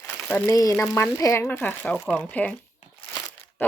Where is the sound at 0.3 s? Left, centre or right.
Left.